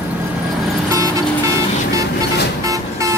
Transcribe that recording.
(no speech)